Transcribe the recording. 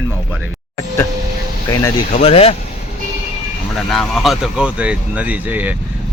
ઉભા રહેવી. કઈ નદી ખબર હે? હમણાં નામ આવે તો કહું તો એ નદી જોઈએ.